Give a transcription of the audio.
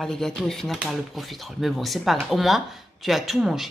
Les gâteaux et finir par le profiterole. Mais bon, c'est pas grave. Au moins, tu as tout mangé.